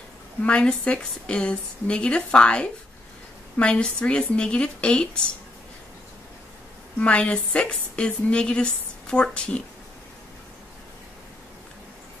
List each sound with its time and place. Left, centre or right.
0.4 s a woman's voice: centre
7.0 s a woman's voice: centre